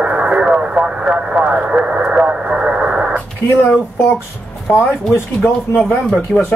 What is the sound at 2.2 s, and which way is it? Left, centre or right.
Radio, right.